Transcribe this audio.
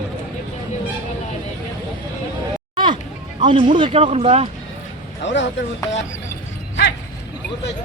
ಅವ್ನಿಗೆ ಮುಡುಗ ಕೇಳ್ಕೊಂಡ. ಅವರೇ.